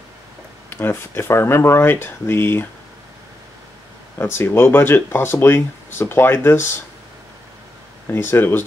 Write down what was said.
If I remember right, the, let's see, LoBudget possibly supplied this, and he said it was